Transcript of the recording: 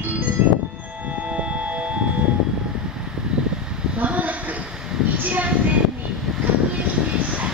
まもなく1番線に各駅停車。